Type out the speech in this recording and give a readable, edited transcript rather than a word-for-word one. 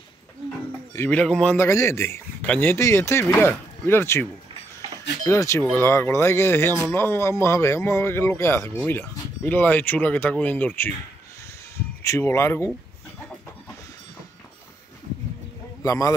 Y mira cómo anda Cañete. Cañete y este, mira, mira el chivo. Mira el chivo, que os acordáis que decíamos, no, vamos a ver qué es lo que hace. Pues mira, mira la hechura que está cogiendo el chivo. Chivo largo. La madre.